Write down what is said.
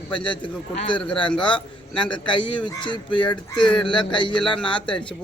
பஞ்சாயத்துக்கு கொடுத்துருக்குறாங்க. நாங்கள் கையை வச்சு இப்போ எடுத்து இல்லை கையெல்லாம் நாற்று அடிச்சு.